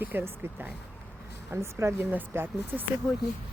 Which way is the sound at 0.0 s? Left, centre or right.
Right.